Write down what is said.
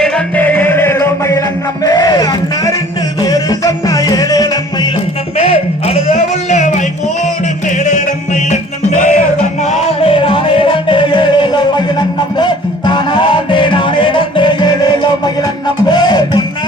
நன்னே ஏலேலோ மயிலன்னம்மே. அண்ணா ரெண்டு பேரு சொன்னா ஏழேலம்மை லன்னம்மே, அழுத உள்ள வாய் மூடும் ஏழேலம்மை லன்னம்மே. தன்னானே நானே நன்னே ஏலேலோ மயிலன்னம்மே. தானானே நானே நன்னே ஏலேலோ மயிலன்னம்மே. பொன்னா.